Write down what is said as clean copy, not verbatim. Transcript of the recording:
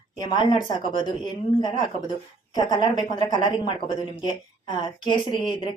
Walnuts ಹಾಕೋಬೋದು, ಹೆಂಗಾರ ಹಾಕೋಬೋದು. ಕಲರ್ ಬೇಕು ಅಂದರೆ ಕಲರಿಂಗ್ ಮಾಡ್ಕೋಬೋದು. ನಿಮಗೆ ಕೇಸರಿ ಇದ್ದರೆ.